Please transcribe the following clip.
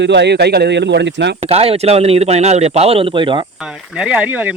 இதுவாகி கை கால் எலும்பு உடஞ்சிச்சுன்னா காய வச்சுலாம் வந்து நீங்கள் இது பண்ணீங்கன்னா அதோடைய பவர் வந்து போயிடும். நிறைய அரிய வகை.